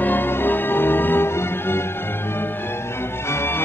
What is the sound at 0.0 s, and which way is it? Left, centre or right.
Music, left.